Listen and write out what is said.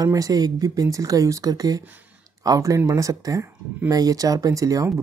में से एक भी पेंसिल का यूज़ करके आउटलाइन बना सकते हैं। मैं ये 4 पेंसिल लिया हूँ।